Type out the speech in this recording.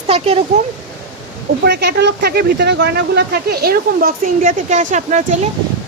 থাকে এরকম, উপরে ক্যাটালগ থাকে, ভিতরে গয়নাগুলো থাকে। এরকম বক্সে ইন্ডিয়া থেকে আসে, আপনারা চাইলে।